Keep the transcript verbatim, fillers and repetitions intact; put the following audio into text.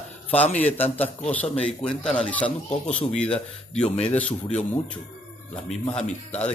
Fama y de tantas cosas, me di cuenta, analizando un poco su vida, Diomedes sufrió mucho. Las mismas amistades.